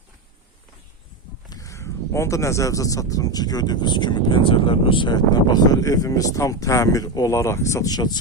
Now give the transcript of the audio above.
Onu da nəzərinizə çatdırım ki, gördüyünüz kimi pəncərələr öz həyətinə baxır. Evimiz tam təmir olaraq satışa çıxır.